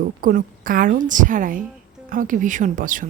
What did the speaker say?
কোনো কারণ ছাড়াই আমাকে ভীষণ পছন্দ।